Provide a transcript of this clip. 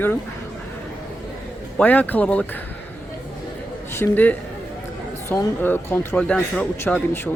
Bayağı kalabalık. Şimdi son kontrolden sonra uçağa biniş olacak.